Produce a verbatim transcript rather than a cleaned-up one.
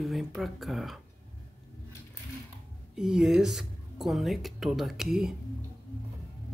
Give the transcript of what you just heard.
Vem pra cá. E esse conector daqui.